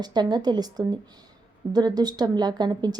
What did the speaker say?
స్పష్టంగా తెలుస్తుంది. దురదృష్టంలా కనిపించే.